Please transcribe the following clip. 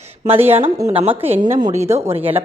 மதியானம் நமக்கு என்ன முடியுதோ ஒரு இலை.